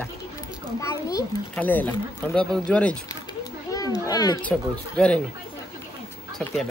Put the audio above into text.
କାଲି ଆଇଲା। ଖଣ୍ଡୁଆ ପାଖକୁ ଜୁହାର ହେଇଛୁ? ମିଛ କହୁଛୁ, ଜୁହାର ହେଇନୁ ସତିଆଟା।